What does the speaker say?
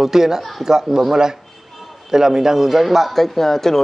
Đầu tiên á, thì các bạn bấm vào đây. Đây là mình đang hướng dẫn bạn cách kết nối.